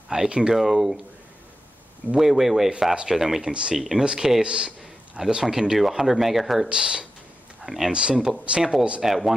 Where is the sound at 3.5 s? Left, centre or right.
Right.